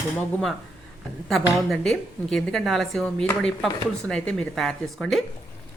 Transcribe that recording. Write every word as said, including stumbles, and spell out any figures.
గుమగుమ అంత బాగుందండి. ఇంకెందుకంటే ఆలస్యం, మీరు కూడా ఈ పప్పు పులుసును అయితే మీరు తయారు చేసుకోండి.